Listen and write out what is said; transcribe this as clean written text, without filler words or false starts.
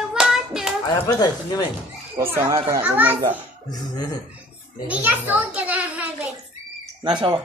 Water. Ay, apa tayo? Sini, may. Kosong ah, kena lima juga. Nasa.